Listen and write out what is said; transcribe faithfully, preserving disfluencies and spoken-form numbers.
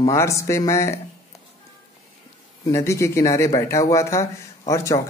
Marsh पे मैं नदी के किनारे बैठा हुआ था और चॉकलेट।